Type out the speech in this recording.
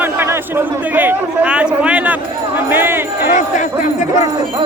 ফেডারেশনের উদ্যোগে আজ 1 মে।